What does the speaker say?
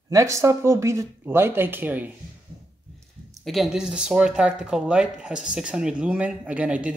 Next up will be the light I carry. Again, this is the Sorh Tactical Light. It has a 600 lumen. Again, I did